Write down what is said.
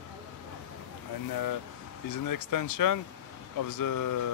And is an extension of the